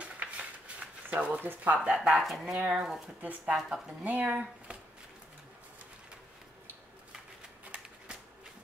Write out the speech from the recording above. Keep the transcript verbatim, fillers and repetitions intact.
So we'll just pop that back in there. We'll put this back up in there.